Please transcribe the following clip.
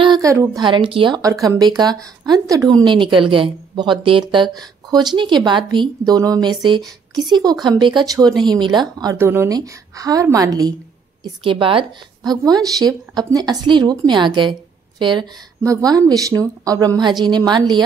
का रूप धारण किया और खंबे का अंत ढूंढने निकल गए। बहुत देर तक खोजने के बाद भी दोनों में से किसी को खंबे का छोर नहीं मिला और दोनों ने हार मान ली। इसके बाद भगवान शिव अपने असली रूप में आ गए। फिर भगवान विष्णु और ब्रह्मा जी ने मान लिया।